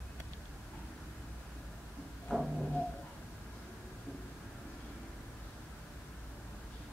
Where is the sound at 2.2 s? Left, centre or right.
Centre.